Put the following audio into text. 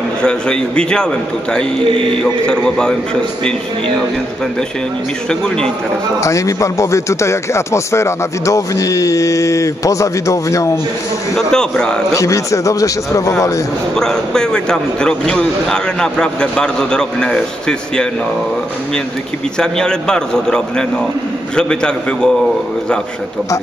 Że ich widziałem tutaj i obserwowałem przez 5 dni, no więc będę się nimi szczególnie interesował. A niech mi pan powie tutaj, jak atmosfera na widowni, poza widownią. No dobra. Kibice dobrze się sprawowali. Były tam drobniutkie, ale naprawdę bardzo drobne scysje, no, między kibicami, ale bardzo drobne, no, żeby tak było zawsze to.